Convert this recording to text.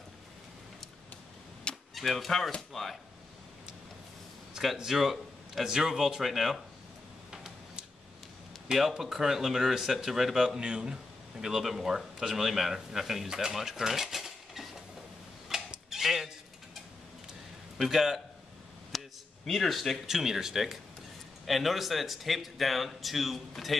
We have a power supply. It's got 0 volts right now. The output current limiter is set to right about noon, maybe a little bit more. Doesn't really matter. You're not going to use that much current. And we've got this meter stick, 2 meter stick, and notice that it's taped down to the table.